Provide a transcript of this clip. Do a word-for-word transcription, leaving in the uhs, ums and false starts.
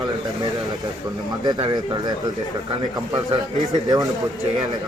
అంటే మీరు ఎలా చేసుకోండి, మధ్య తరగతి వాళ్ళు ఎట్లా చేస్తారు? కానీ కంపల్సరీ తీసి దేవుని పూజ చేయాలి.